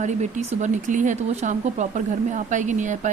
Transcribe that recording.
हमारी बेटी सुबह निकली है तो वो शाम को प्रॉपर घर में आ पाएगी नहीं आ पाएगी।